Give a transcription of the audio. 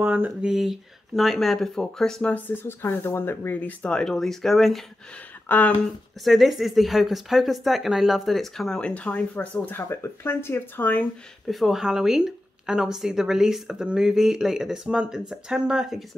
One, the Nightmare Before Christmas. This was kind of the one that really started all these going. So this is the Hocus Pocus deck, and I love that it's come out in time for us all to have it with plenty of time before Halloween. And obviously the release of the movie later this month in September. I think it's